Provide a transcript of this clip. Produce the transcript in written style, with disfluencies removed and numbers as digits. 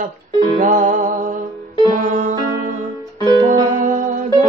Ga, ma, pa, ga.